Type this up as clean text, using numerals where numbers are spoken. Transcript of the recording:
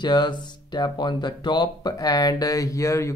Just tap on the top and here you